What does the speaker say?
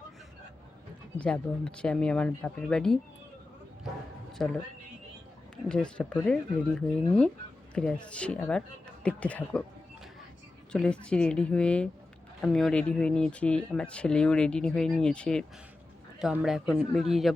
যাবো হচ্ছে আমি আমার বাপের বাড়ি। চলো ড্রেসটা পরে রেডি হয়ে নিয়ে ফিরে আসছি আবার, দেখতে থাকো। চলে এসেছি রেডি হয়ে, আমিও রেডি হয়ে নিয়েছি, আমার ছেলেও রেডি হয়ে নিয়েছে। তো আমরা এখন বেরিয়ে যাব।